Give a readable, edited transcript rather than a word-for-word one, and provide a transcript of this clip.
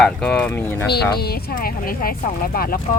าทก็มีนะครับ มีใช่ค่ะมีไซส์200 บาท แล้วก็